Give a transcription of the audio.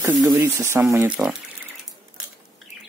Как говорится, сам монитор.